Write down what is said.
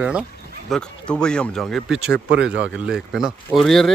है ना। देख तो भाई हम जाएंगे पीछे परे जाके लेक पे ना। और ये।